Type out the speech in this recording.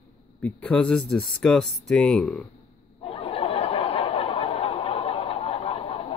Because it's disgusting.